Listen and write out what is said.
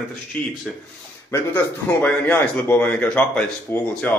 Šķībs ir. Bet nu, tas to vai nu jāizlabo, vai vienkārši apaļs spogulis.